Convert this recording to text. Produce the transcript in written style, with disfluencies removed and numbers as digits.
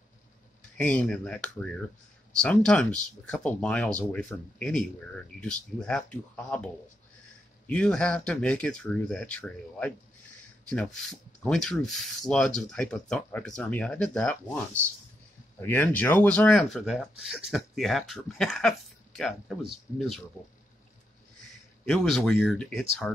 pain in that career. Sometimes a couple miles away from anywhere, and you have to hobble. You have to make it through that trail. Going through floods with hypothermia, I did that once. Again, Joe was around for that. The aftermath. God, that was miserable. It was weird. It's hard.